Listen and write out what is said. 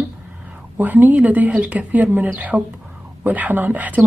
وهني لديها الكثير من الحب والحنان. احتمال.